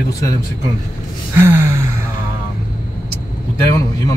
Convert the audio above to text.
До 7 секунди. Отделно имам.